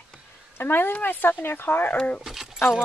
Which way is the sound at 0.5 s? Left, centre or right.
Left.